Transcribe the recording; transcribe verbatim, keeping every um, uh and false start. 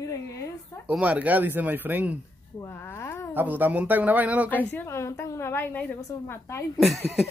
Miren esta. Oh my God, dice my friend. Wow. Ah, pues tú estás montada en una vaina, loca. Ahí sí, me montan una vaina y se cosa matar.